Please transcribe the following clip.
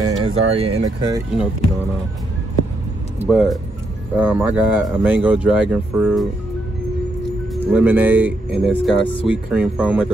And Zaria in the cut, you know what's going on. But I got a mango dragon fruit lemonade, and it's got sweet cream foam at the